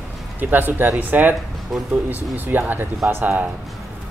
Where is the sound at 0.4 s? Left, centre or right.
Right.